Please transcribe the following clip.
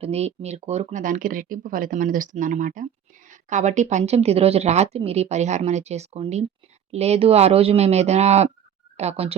ఉంటుంది. మీరు కోరుకున్న దానికి రెట్టింపు ఫలితం అనేది వస్తుందన్నమాట. కాబట్టి పంచమి తిథి రోజు రాత్రి మీరు ఈ పరిహారం అనేది చేసుకోండి. లేదు ఆ రోజు మేము ఏదైనా కొంచెం.